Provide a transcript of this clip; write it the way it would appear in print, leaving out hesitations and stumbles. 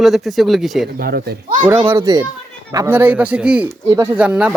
দেখতেছি ওগুলো কিসের? ভারতের। ওরাও ভারতের। আপনারা এই পাশে কি এই পাশে যান না?